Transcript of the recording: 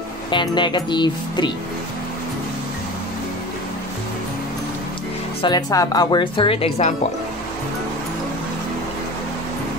And negative 3. So let's have our third example.